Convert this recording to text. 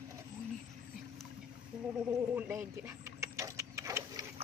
អូយនេះអូដេញទៀតណា។